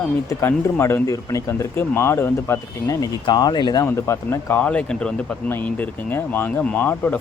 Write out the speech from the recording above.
மீத்து கன்று மாடு வந்து விற்பனைக்கு வந்திருக்கு. மாடு வந்து பார்த்துக்கிட்டிங்கன்னா இன்றைக்கி காலையில் தான் வந்து பார்த்தோம்னா காளை கன்று வந்து பார்த்தோம்னா ஈண்டு இருக்குங்க. வாங்க மாட்டோட.